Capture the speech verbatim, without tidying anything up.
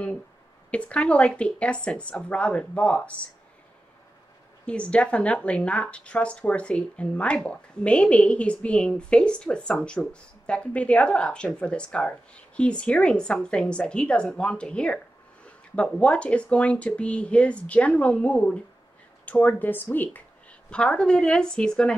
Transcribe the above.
It's kind of like the essence of Robert Vos. He's definitely not trustworthy in my book. Maybe he's being faced with some truth. That could be the other option for this card. He's hearing some things that he doesn't want to hear. But what is going to be his general mood toward this week? Part of it is he's going to